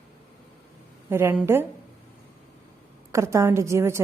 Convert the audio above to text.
2. കർത്താവിന്റെ.